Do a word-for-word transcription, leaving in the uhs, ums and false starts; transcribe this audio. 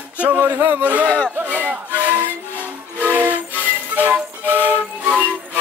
Somorifá, morifá.